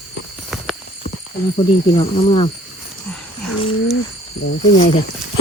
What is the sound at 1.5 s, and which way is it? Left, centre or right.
Speech, centre.